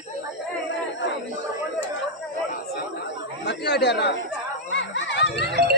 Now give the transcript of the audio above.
மத்தியாடியாரா.